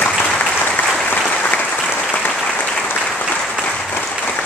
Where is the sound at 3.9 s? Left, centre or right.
Left.